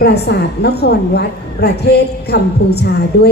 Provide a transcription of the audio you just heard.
ปราสาทนครวัดประเทศกัมพูชาด้วย